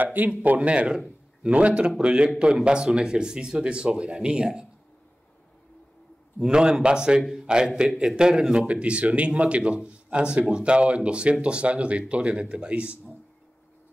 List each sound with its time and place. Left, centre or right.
0.0 s speech: right; by 4.6 s centre
6.4 s a man's voice: centre